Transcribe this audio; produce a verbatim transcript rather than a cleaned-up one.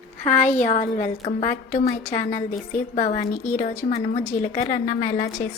Hi all, welcome back to my channel. This is Bhavani. ఈరోజు మనము జీలకర్ర అన్నం ఎలా.